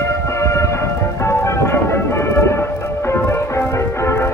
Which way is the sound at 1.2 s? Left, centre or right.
Left.